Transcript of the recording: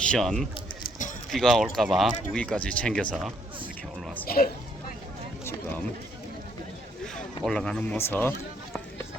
션 비가 올까봐 우비까지 챙겨서 이렇게 올라왔습니다. 지금 올라가는 모습.